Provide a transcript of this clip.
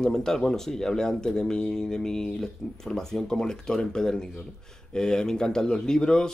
Fundamental. Bueno, sí, ya hablé antes de mi formación como lector empedernido, ¿no? A mí me encantan los libros.